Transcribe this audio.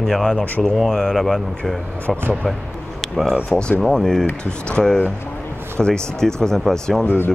On ira dans le chaudron là-bas, donc il va falloir qu'on soit prêt. Bah, forcément, on est tous très, très excités, très impatients de